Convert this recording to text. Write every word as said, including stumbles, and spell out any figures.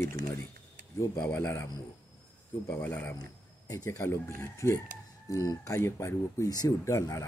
Èdùmàrè yóò bá wa lára mu o, yóò bá wa lára mu. Ẹ jẹ́ ká lọ gbìyànjú ẹ̀. Káyé pariwo pé iṣẹ́ ò dàn lára.